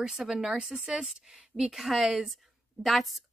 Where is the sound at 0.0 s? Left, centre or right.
Centre.